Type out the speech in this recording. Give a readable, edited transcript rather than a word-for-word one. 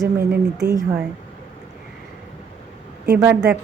মেনে নিতেই হয়। এবার দেখো।